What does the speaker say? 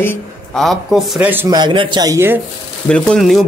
आपको fresh magnet चाहिए, बिल्कुल न्यू।